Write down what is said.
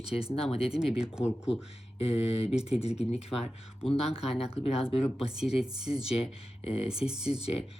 İçerisinde ama dedim ya bir korku, bir tedirginlik var. Bundan kaynaklı biraz böyle basiretsizce, sessizce.